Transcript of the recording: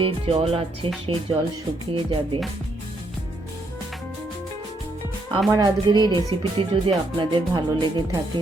জল আছে সেই জল শুকিয়ে যাবে। আমার আজকের এই রেসিপিটি যদি আপনাদের ভালো লেগে থাকে,